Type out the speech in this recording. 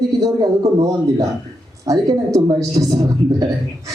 ಇದ್ದವ್ರಿಗೆ ಅದಕ್ಕೂ ನೋ ಅಂದಿಲ್ಲ. ಅದಕ್ಕೆ ನಂಗೆ ತುಂಬ ಇಷ್ಟ ಸರ್ ಅಂದರೆ.